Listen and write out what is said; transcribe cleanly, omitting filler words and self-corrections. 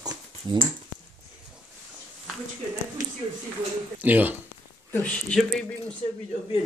Hm? Počkej, nepustil si vodu. Jo. To, že by musel být oběd.